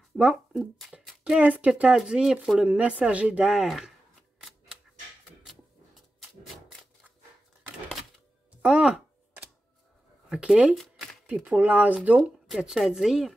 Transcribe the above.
Bon, qu'est-ce que tu as à dire pour le messager d'air? Ah! OK. Puis pour l'as d'eau, qu'as-tu à dire?